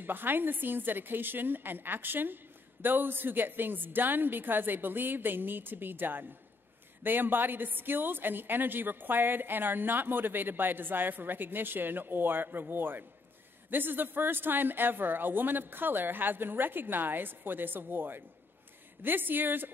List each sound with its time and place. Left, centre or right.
0.0 s a woman's voice: right